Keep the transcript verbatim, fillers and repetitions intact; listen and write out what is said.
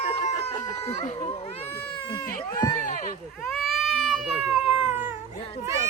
हा, चल.